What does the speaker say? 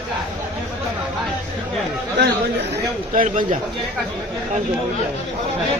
3 50, 3 50, 555.